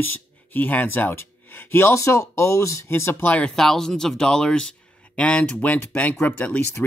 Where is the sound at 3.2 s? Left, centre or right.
Centre.